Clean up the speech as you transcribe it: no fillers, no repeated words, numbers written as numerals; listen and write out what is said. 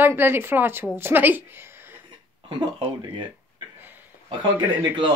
Don't let it fly towards me. I'm not holding it. I can't get it in the glass.